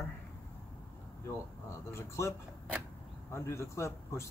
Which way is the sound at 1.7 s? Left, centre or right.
Left.